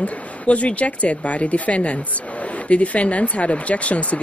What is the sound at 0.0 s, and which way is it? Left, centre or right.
Speech, left.